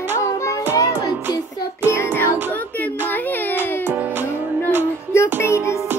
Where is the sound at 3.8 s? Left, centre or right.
Right.